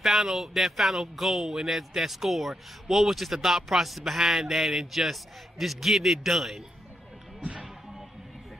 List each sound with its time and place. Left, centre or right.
0.0 s speech: centre